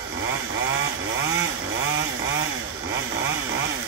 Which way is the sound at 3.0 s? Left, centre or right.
Right.